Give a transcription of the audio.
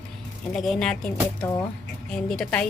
Ilagay natin ito. And dito tayo.